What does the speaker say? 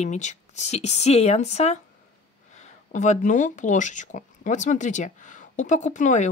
Сеянца в одну плошечку. Вот смотрите, у покупной